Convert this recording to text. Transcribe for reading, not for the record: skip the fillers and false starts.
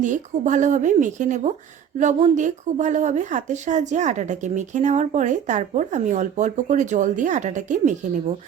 দিয়ে খুব ভালোভাবে মেখে নেব। লবণ দিয়ে খুব ভালোভাবে হাতের সাহায্যে আটাটাকে মেখে নেওয়ার পরে তারপর আমি অল্প অল্প করে জল দিয়ে আটাটাকে মেখে নেব।